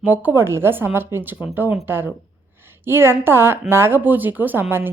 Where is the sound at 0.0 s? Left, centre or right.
Right.